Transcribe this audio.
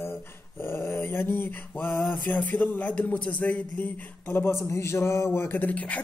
يعني وفي ظل العدد المتزايد لطلبات الهجرة وكذلك.